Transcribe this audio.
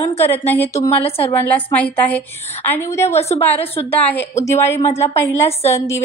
करत नाही, हे तुम्हाला सर्वांनाच माहीत आहे. आणि उद्या वसुबारस सुद्धा आहे, दिवाळीमधला पहिला सण. दिवे.